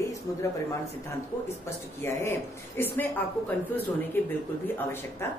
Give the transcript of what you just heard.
इस मुद्रा परिमाण सिद्धांत को स्पष्ट किया है। इसमें आपको कंफ्यूज होने की बिल्कुल भी आवश्यकता।